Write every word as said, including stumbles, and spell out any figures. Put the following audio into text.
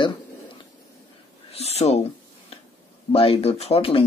So by the throttling.